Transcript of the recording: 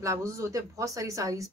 Blouses होते हैं, बहुत सारी साड़ीज।